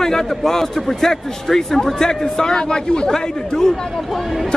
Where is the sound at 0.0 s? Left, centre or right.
Centre.